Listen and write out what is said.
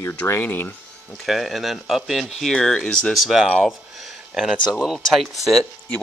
You're draining, okay, and then up in here is this valve, and it's a little tight fit.